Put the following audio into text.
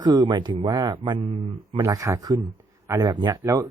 คือหมายถึงว่ามันราคาขึ้นอะไรแบบเนี้ยแล้ว